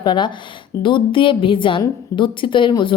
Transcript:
আপনারা দুধ দিয়ে ভেজান, দুধ চিতইয়ের।